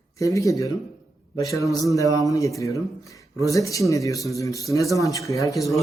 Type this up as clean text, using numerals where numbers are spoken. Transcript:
Tebrik ediyorum. Başarımızın devamını getiriyorum. Rozet için ne diyorsunuz Ümit Usta? Ne zaman çıkıyor? Herkes.